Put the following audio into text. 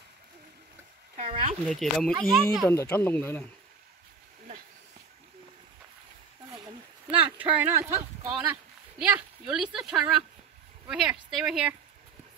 Turn around. Đây chỉ là một ý trong đó trong đông nữa nè. Nè, turn on, có nè. Leah, you Lisa, turn around. Right here, stay right here.